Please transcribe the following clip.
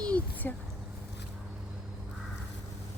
Дивіться.